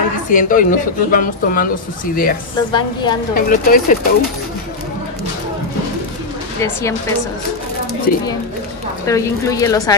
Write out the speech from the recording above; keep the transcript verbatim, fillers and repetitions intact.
Diciendo y nosotros vamos tomando sus ideas. Los van guiando. Por ejemplo, todo ese toast. De cien pesos. Sí. Bien. Pero ya incluye los